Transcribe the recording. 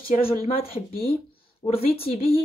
رجل ما تحبيه ورضيتي به.